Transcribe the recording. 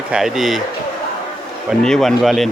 ขายดี วันนี้วันวาเลน